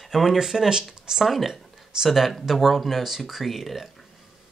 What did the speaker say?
And when you're finished, sign it so that the world knows who created it.